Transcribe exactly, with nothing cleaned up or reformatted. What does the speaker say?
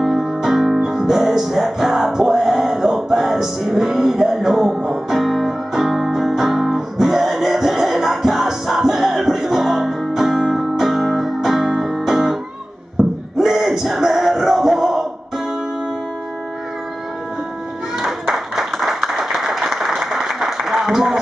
Desde acá puedo percibir el humo. Viene de la casa del bribón. Nietzsche me robó.